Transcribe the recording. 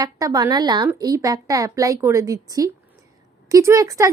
প্যাকটা বানালাম, এই প্যাকটা অ্যাপ্লাই করে দিচ্ছি। কিছু এক্সট্রা।